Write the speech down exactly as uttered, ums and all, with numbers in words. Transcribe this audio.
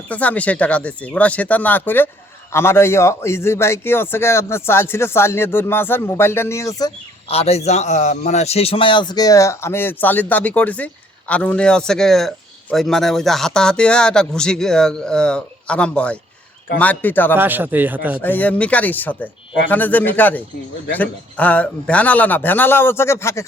লাগতেছে, আমি সেই টাকা দিচ্ছি। ওরা সেটা না করে আমার ওই ইজি বাইকে হচ্ছে গিয়ে আপনার চাল ছিল, চাল নিয়ে দৌড় মাছ আর মোবাইলটা নিয়ে গেছে। আর এই যা- আহ, মানে সেই সময় আজকে আমি চালের দাবি করেছি, আর উনি হচ্ছে গিয়ে ওই মানে ওই যে হাতাহাতি হয়ে একটা ঘুষি আহ, আহ, আরম্ভ হয়, মারপিট আরম্ভ হয়। কার সাথে এই হাতাহাতি? এই যে মিকারির সাথে, ওখানে যে মিকারি, সে- হ্যাঁ, ভ্যানালা না, ভ্যানালা হচ্ছে গিয়ে ফাঁকে।